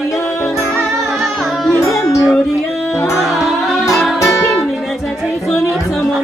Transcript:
Ningemrudia, lakini na tatizo nitamwambia.